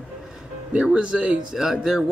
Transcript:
There was